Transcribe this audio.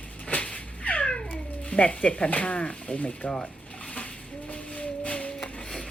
แบต7,500 oh my god.